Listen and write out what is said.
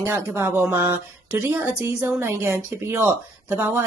ကကမ္ဘာပေါ်မှာဒုတိယအကြီးဆုံးနိုင်ငံဖြစ်ပြီးတော့သဘာဝ